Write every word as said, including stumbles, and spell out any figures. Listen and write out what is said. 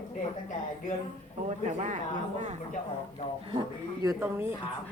เด็กตั้งแต่เดือน โอ้แต่ว่ายังว่า มันจะออกดอกสวย อยู่ตรงนี้ ถาม